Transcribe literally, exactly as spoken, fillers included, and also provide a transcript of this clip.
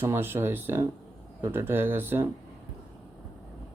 সমস্যা হয়েছে, রোটেট হয়ে গেছে।